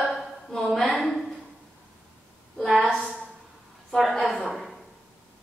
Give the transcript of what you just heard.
Moment last forever.